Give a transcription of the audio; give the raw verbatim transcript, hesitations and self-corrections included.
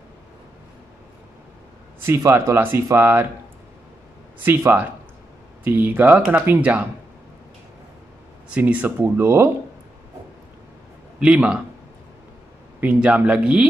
Sifar tolak sifar, sifar. Tiga kena pinjam. Sini sepuluh, lima. Pinjam lagi.